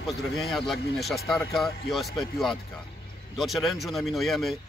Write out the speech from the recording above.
Pozdrowienia dla gminy Szastarka i OSP Piłatka. Do challenge'u nominujemy